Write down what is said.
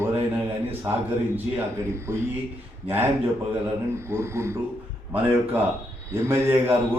ఎవరైనా కానీ సహకరించి అక్కడికి పోయి న్యాయం చెప్పగలరని కోరుకుంటూ మన యొక్క ఎమ్మెల్యే గారు కూడా.